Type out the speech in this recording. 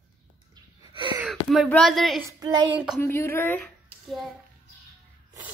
My brother is playing computer. Yeah.